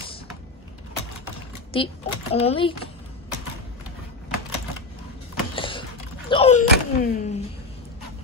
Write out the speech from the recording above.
The only.